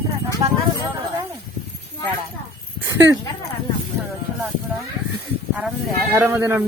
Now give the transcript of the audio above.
ಆರಾಮದೇ ನೋಡಿ.